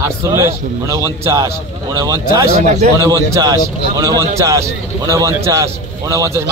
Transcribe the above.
48, 49, 49, 49, 49, 49, 49।